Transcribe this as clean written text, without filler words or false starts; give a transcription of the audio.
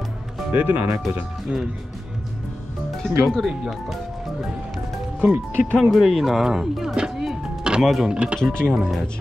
Red는 안 할 거잖아. 응. Titan Gray 할까? Titan Gray. 그럼 Titan Gray나 이게 낫지. 아마존 이 둘 중에 하나 해야지.